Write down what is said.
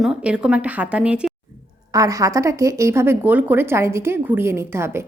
এরকম একটা হাতা নিয়েছি, আর হাতাটাকে এইভাবে গোল করে চারিদিকে ঘুরিয়ে নিতে হবে।